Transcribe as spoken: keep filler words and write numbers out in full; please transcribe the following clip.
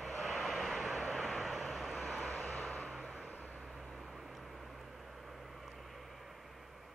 (no speech)